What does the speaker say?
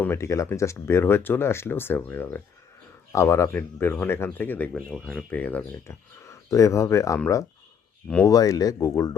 Automatically আপনি just বের হয়ে চলে আসলেও সেভ হয়ে যাবে। আবার আপনি বের হন এখান থেকে, দেখবেন ওখানে পেয়ে যাবেন এটা। তো এভাবে আমরা মোবাইলে গুগল।